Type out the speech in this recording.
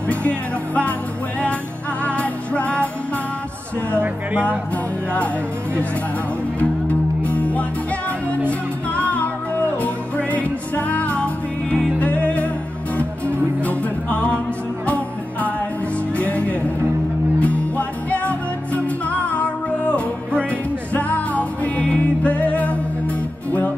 Begin to find that when I drive myself, my life is found. Whatever tomorrow brings, I'll be there with open arms and open eyes, yeah, yeah. Whatever tomorrow brings, I'll be there. Well,